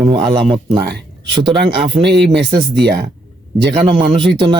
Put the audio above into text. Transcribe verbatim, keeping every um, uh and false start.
কোনো আলামত নাই। সুতরাং আপনি এই মেসেজ দিয়া যেখানে মানুষ হইতো না।